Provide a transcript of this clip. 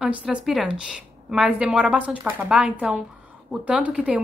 Antitranspirante. Mas demora bastante pra acabar, então o tanto que tem o